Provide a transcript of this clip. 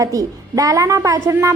હતી. ડાલાના પાછળના.